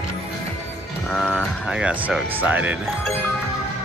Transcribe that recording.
I got so excited.